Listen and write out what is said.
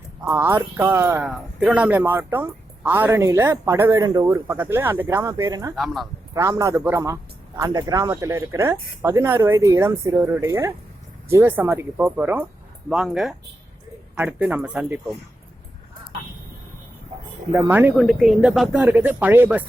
திருவண்ணாமலை மாவட்டம் ஆரணியில் படவேடுன்ற ஊருக்கு பக்கத்தில், அந்த கிராமம் பேர் என்ன? ராமநாதபுரமா. அந்த கிராமத்தில் இருக்கிற 16 வயது இளம் சிறுவருடைய ஜீவசமாதிக்கு போக போகிறோம். வாங்க, அடுத்து நம்ம சந்திப்போம். இந்த மணிகுண்டுக்கு இந்த பக்கம் இருக்கிறது பழைய பஸ்.